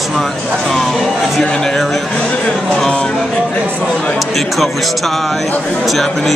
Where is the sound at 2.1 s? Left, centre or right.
Left; by 6.3 s centre.